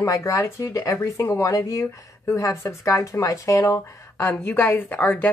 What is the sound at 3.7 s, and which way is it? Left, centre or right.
A woman's voice, left.